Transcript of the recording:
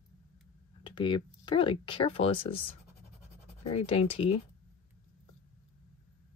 I have to be fairly careful. This is very dainty.